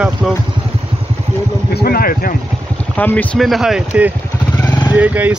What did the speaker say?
आप लोग। ये इसमें नहाए थे हम इसमें नहाए थे। ये गाइस।